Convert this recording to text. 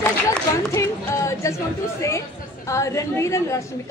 Just one thing, just want to say, Ranveer and Rashmika.